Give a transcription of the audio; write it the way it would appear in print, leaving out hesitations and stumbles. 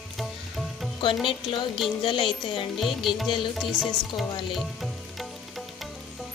కొన్నిట్లో గింజలు అవుతాయండి, గింజలు తీసేసుకోవాలి.